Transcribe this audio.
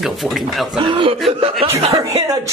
Go 40 miles an hour. You're in a